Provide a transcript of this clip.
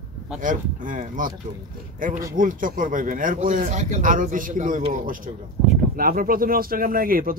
হ্যাঁ মাত্র। এরপরে গোল চক্কর পাইবেন, এরপরে আরো 20 কিলো হইব অষ্টগ্রাম। না, আপনার প্রথমে অষ্টগ্রাম না গিয়ে?